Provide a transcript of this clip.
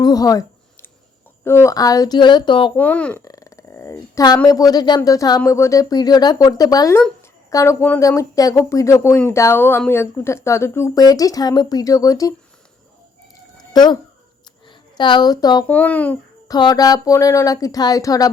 হয়। তো আরতি হলো, তখন সামনে বসেছিলাম, তো সামনে বসে ভিডিওটা করতে পারলাম, কারণ কোনো আমি দেখো ভিডিও করিনি, তাও আমি একটু ততটুকু পেরেছি সামনে ভিডিও করেছি। তো তাও তখন 6:15 নাকি 6:30।